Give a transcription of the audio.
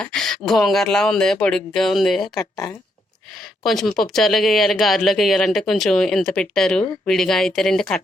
గోంగూరలా ఉంది, పొడుగ్గా ఉంది కట్ట. కొంచెం పప్పుచారులోకి వేయాలి, గారెలోకి వేయాలంటే కొంచెం ఇంత పెట్టారు. విడిగా అయితే రెండు కట్ట.